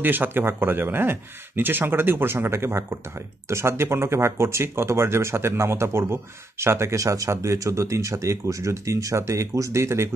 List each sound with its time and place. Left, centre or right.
0.0 s speech: right